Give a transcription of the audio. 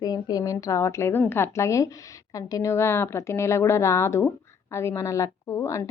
ఏం పేమెంట్ రావట్లేదు. ఇంకా అట్లాగే కంటిన్యూగా ప్రతి నెల కూడా రాదు, అది మన లక్కు. అంటే.